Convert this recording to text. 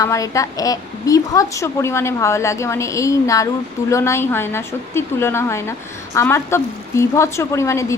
আমার এটা বীভৎস পরিমাণে ভালো লাগে, মানে এই নাড়ুর তুলনাই হয় না, সত্যি তুলনা হয় না। আমার তো বীভৎস পরিমাণে।